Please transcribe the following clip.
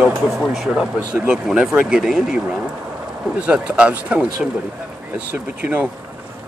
Before he showed up, I said, look, whenever I get Andy around, who was that? I was telling somebody, I said, but you know,